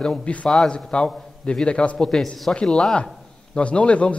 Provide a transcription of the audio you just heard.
Bifásico e tal, devido àquelas potências. Só que lá nós não levamos